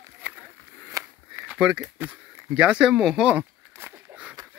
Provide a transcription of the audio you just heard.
Porque ya se mojó.